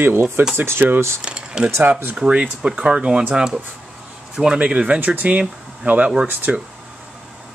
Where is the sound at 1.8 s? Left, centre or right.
Right.